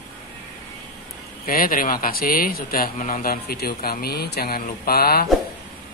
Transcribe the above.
Oke, terima kasih sudah menonton video kami. Jangan lupa.